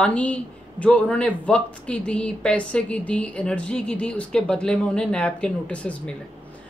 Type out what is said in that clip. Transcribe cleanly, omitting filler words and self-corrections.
जो उन्होंने वक्त की दी, पैसे की दी, एनर्जी की दी, उसके बदले में उन्हें नैब के नोटिस मिले।